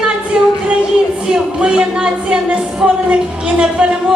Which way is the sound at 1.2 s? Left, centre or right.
Centre.